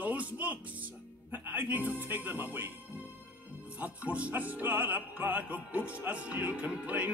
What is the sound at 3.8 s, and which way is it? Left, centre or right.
Opera, right.